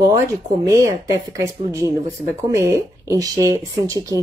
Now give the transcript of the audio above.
Pode comer até ficar explodindo. Você vai comer, encher, sentir que